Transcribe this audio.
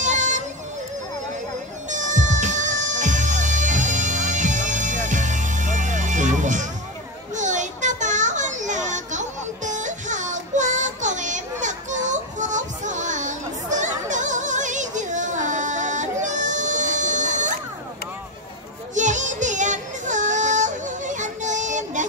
Người ta bảo anh là công tử hào hoa, còn em là cô hốt xoàn xứng đôi vừa lứa. Vậy thì anh ơi, em đã.